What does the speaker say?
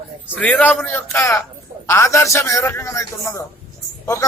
శ్రీరాముని యొక్క ఆదర్శం ఏ రకంగానైతే ఉన్నదో, ఒక